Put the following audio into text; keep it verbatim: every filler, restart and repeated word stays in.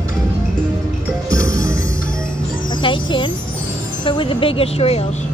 Okay, ten. But with the biggest reels.